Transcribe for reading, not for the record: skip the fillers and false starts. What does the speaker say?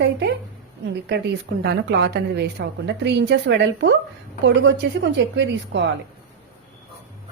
అయితే ఇక్కడ తీసుకుంటాను, క్లాత్ అనేది వేస్ట్ అవ్వకుండా. 3 ఇంచెస్ వెడల్పు, పొడుగు వచ్చేసి కొంచెం ఎక్కువే తీసుకోవాలి.